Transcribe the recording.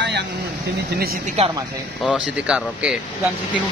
Yang jenis-jenis city car, Mas. Oh, city car, oke. Dan city.